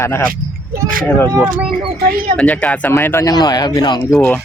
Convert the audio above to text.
นะครับ ให้แบบบัว บรรยากาศสมัยตอนยังหน่อยครับพี่น้องอยู่